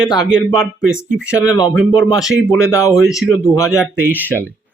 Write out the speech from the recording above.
আগের বার প্রেসক্রিপশানে নভেম্বর মাসেই বলে দেওয়া হয়েছিল 2023 সালে।